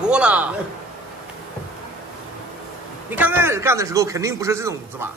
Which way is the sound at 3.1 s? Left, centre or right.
Centre.